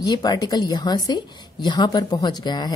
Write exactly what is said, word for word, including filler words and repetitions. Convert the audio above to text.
ये पार्टिकल यहाँ से यहाँ पर पहुंच गया है।